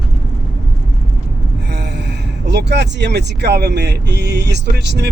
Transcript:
Локаціями цікавими і історичними.